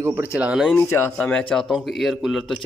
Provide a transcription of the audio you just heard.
के ऊपर चलाना ही नहीं चाहता। मैं चाहता हूँ कि एयर कूलर तो।